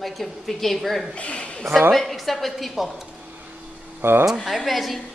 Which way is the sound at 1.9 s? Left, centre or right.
Centre.